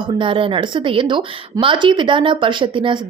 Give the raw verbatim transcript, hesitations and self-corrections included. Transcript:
ಹುನ್ನಾರ ನಡೆಸಿದೆ ಎಂದು ಮಾಜಿ ವಿಧಾನ ಪರಿಷತ್ತಿನ.